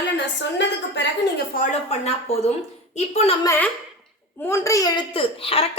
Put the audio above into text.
நான் சொன்னதுக்கு பிறகு நீங்கள் ஃபாலோ பண்ணால் போதும். இப்போ நம்ம மூன்று எழுத்து.